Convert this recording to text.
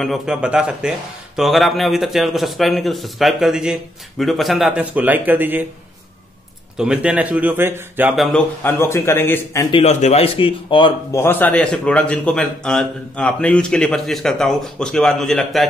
Box में आप बता सकते हैं। तो अगर आपने अभी तक चैनल को सब्सक्राइब नहीं किया तो सब्सक्राइब कर दीजिए, वीडियो पसंद आते हैं इसको लाइक कर दीजिए। तो मिलते हैं नेक्स्ट वीडियो पे, जहां पे हम लोग अनबॉक्सिंग करेंगे इस anti loss device की और बहुत सारे ऐसे प्रोडक्ट जिनको मैं अपने यूज के लिए परचेज करता हूं। उसके बाद मुझे लगता है।